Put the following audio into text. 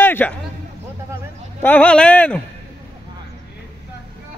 Já. Tá valendo.